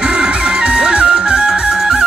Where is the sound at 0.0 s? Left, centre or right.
Centre.